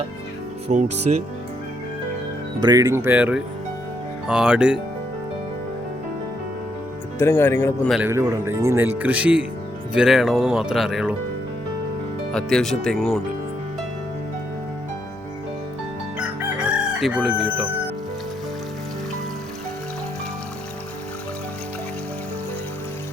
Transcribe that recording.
Fruits, breeding pair, ആട്, ഇത്തരം കാര്യങ്ങളിപ്പോൾ നിലവിൽ ഇവിടെ ഉണ്ട്. ഇനി നെൽകൃഷി ഇവരെയാണോ എന്ന് മാത്രമേ അറിയുള്ളൂ. അത്യാവശ്യം തെങ്ങുമുണ്ട്. അടിപൊളി വ്യൂ കേട്ടോ.